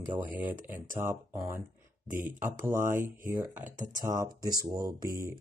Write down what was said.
Go ahead and tap on the apply here at the top. This will be